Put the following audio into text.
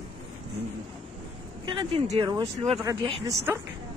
كي غادي نديرو؟ واش الواد غادي يحبس درك؟